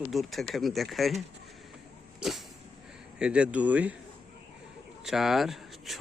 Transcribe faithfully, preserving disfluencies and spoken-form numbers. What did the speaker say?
দূর থেকে আমি দেখাই, এই যে দুই চার।